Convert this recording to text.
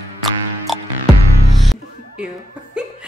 Ew.